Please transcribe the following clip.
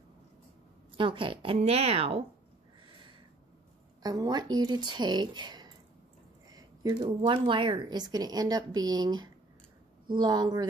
Okay, and now I want you to take your one wire is going to end up being longer.